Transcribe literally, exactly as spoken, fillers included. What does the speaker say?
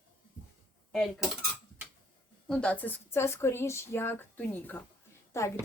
Елька. Ну так, да, це, це скоріш як туніка. Так,